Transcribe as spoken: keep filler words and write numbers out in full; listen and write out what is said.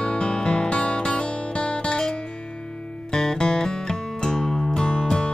(no speech)